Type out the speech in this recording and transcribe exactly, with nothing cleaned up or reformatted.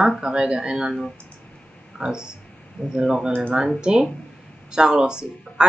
כרגע אין לנו, אז זה לא רלוונטי. אפשר להוסיף.